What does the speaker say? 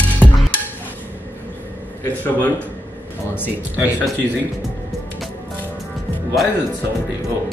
Extra burnt. I want to see. Extra cheesy. Why is it salty? Oh.